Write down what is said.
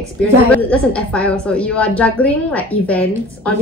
Experience. Yeah. That's an FYI also. You are juggling like events on.